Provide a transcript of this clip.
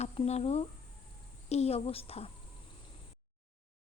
আপনারও এই অবস্থা?